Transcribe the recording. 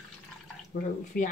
Wuxuu u fiican.